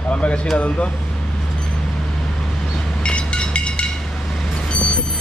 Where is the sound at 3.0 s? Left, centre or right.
Left.